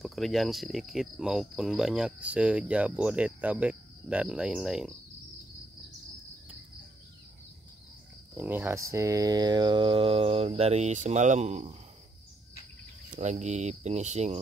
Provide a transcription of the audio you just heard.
Pekerjaan sedikit maupun banyak sejabodetabek dan lain-lain. Ini hasil dari semalam lagi finishing.